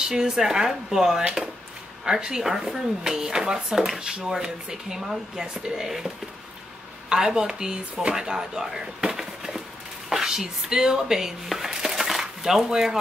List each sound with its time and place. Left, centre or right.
0.0 s speech: centre